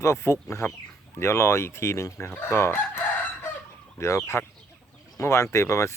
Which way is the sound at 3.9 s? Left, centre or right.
Left.